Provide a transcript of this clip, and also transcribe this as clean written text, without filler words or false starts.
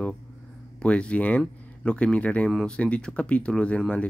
Pues bien, lo que miraremos en dicho capítulo del Maleficio.